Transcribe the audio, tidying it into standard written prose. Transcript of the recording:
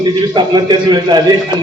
स्थापना त्याच वेळेस झाली.